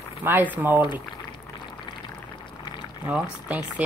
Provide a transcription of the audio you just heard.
Mais mole. Nossa, tem que ser.